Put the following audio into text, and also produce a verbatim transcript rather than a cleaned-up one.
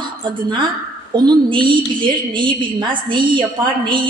adına onun neyi bilir, neyi bilmez, neyi yapar, neyi